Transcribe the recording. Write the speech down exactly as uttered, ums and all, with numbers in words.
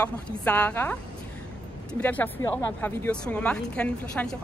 Auch noch die Sarah, mit der habe ich auch früher auch mal ein paar Videos schon gemacht. Die kennen wahrscheinlich auch.